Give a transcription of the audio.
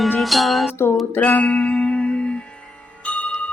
स्तोत्रम्।